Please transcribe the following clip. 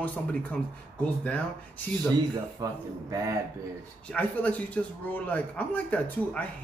Somebody goes down, she's a fucking bad bitch. I feel like she's just real, like, I'm like that too. I